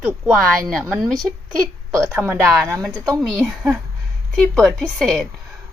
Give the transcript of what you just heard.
จุกไวน์เนี่ย มันไม่ใช่ที่เปิดธรรมดานะ มันจะต้องมี ที่เปิดพิเศษ